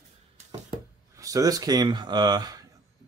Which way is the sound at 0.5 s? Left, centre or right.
Centre.